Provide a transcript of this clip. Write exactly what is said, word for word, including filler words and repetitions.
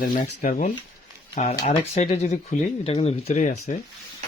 Max carbon. আর আরেক সাইডে যদি খুলি, এটা কিন্তু ভিতরেই আছে।